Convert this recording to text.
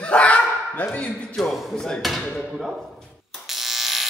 Nevím, pičo, kusek. Tak akurát?